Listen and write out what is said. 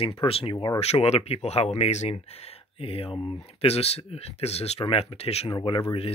person you are, or show other people how amazing a physicist or mathematician or whatever it